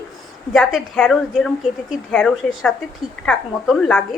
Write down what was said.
যাতে ঢ্যাঁড়স যেরকম কেটেছি ঢ্যাঁড়সের সাথে ঠিকঠাক মতন লাগে।